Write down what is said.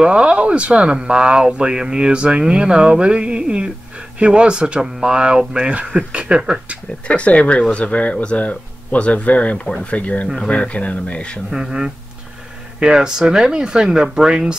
I always found him mildly amusing, you know, but he was such a mild-mannered character. Tex Avery was a very important figure in American animation. Mm-hmm. Yes, and anything that brings